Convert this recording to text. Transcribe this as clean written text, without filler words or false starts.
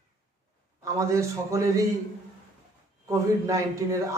আমাদের সকলেরই কোভিড-19-এর।